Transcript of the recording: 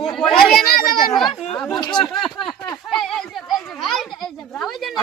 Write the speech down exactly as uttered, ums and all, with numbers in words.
ઘરે ના જવાનું. એ, એ, એ, એ, એ, એ, એ,